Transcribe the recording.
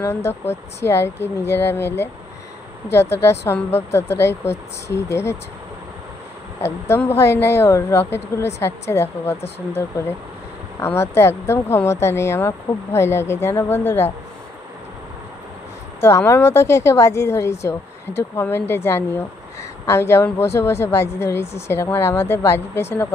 আনন্দ করছি আর কি, নিজেরা মিলে যতটা সম্ভব ততটাই করছি। দেখেছো, একদম ভয় নাই ওর। রকেটগুলো ছাড়ছে দেখো কত সুন্দর করে। আমার তো একদম ক্ষমতা নেই, আমার খুব ভয় লাগে জানো বন্ধুরা। তো আমার মতো কে কে বাজি ধরিয়েছো একটু কমেন্টে জানিও। আমি যেমন বসে বসে বাজি ধরেছি সেরকম। আর আমাদের বাড়ির পেছনে।